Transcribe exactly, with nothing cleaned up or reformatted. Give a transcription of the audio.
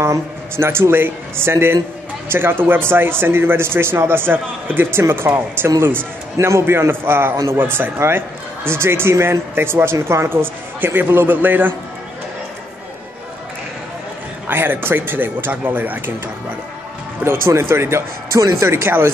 It's not too late. Send in. Check out the website. Send in the registration, all that stuff. But give Tim a call. Tim Luce. Number will be on the uh, on the website. All right? This is J T, man. Thanks for watching The Chronicles. Hit me up a little bit later. I had a crepe today. We'll talk about it later. I can't talk about it. But it was two hundred thirty, two hundred thirty calories.